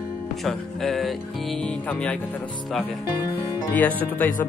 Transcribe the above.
I tam jajka teraz wstawię. I jeszcze tutaj.